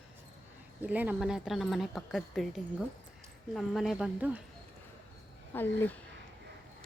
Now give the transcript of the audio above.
ಇಲ್ಲೇ ನಮ್ಮನೆ ಹತ್ರ, ನಮ್ಮನೆ ಪಕ್ಕದ ಬಿಲ್ಡಿಂಗು. ನಮ್ಮನೆ ಬಂದು ಅಲ್ಲಿ.